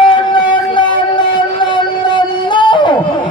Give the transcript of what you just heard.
No, no, no, no, no, no.